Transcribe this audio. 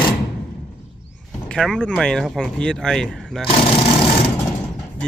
แคมป์รุ่นใหม่นะครับของ PSI นะ